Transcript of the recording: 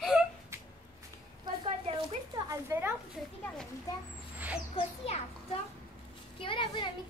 Poi qua abbiamo questo albero che praticamente è così alto che ora voi non mi